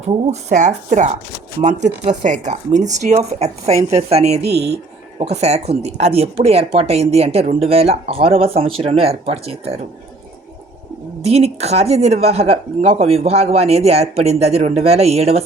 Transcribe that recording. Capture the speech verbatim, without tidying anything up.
భూశాస్త్ర మంత్రిత్వ శాఖ, ministry of earth sciences అనేది ఒక శాఖ ఉంది. అది ఎప్పుడు ఏర్పాటైంది అంటే రెండు వేల ఆరవ సంవత్సరంలో ఏర్పాటు చేశారు. దీని కార్యనిర్వాహకంగా ఒక విభాగం అనేది ఏర్పడింది. అది రెండు వేల ఏడవ.